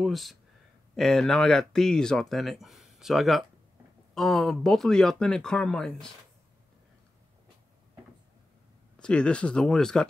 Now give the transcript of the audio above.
And now I got these authentic. So I got both of the authentic Carmines. See, this is the one that's got